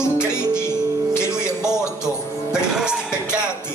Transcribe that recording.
Tu credi che Lui è morto per i nostri peccati?